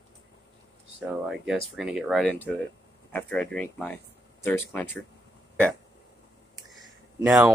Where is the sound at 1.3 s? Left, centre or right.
Centre.